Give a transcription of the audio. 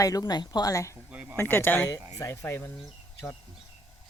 ลุกหน่อยเพราะอะไร มันเกิดจากอะไร สายไฟมันช็อต